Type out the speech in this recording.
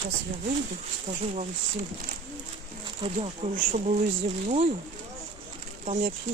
Зараз я вийду, скажу вам всім подякую, що були зі мною. Там які.